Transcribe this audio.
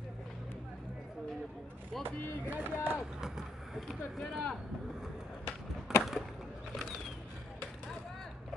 Sofi, gracias. Es tu tercera.